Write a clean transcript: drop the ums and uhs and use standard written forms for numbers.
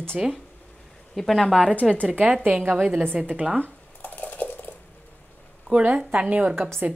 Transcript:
இப்போ நம்ம அரைச்சி வச்சுருக்க தேங்காவை இதில் சேர்த்துக்கலாம். கூட தண்ணி ஒரு கப் சேர்த்து.